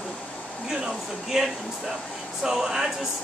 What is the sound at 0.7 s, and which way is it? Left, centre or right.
Speech, centre.